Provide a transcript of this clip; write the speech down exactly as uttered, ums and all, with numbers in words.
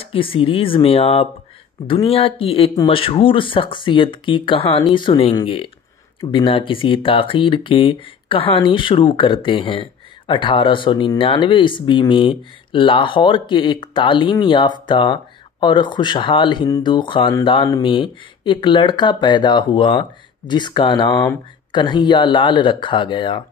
की सीरीज़ में आप दुनिया की एक मशहूर शख्सियत की कहानी सुनेंगे। बिना किसी ताख़ीर के कहानी शुरू करते हैं। अठारह सौ निन्यानवे ईस्वी में लाहौर के एक तालीम याफ्ता और खुशहाल हिंदू ख़ानदान में एक लड़का पैदा हुआ जिसका नाम कन्हैया लाल रखा गया।